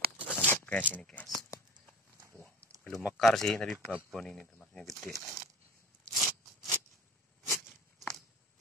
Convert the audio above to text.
Mantap guys ini guys. Tuh, belum mekar sih tapi babon ini termasuknya gede.